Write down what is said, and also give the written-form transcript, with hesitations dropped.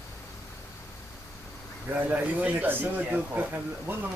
قال عيونك سود وكحل والله.